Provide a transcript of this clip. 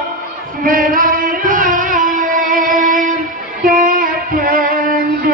Kadung.